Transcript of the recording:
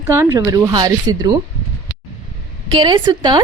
ಖಾನ್ ರವರು ಹಾರಿಸಿದ್ರು. ಕೆರೆ ಸುತ್ತ.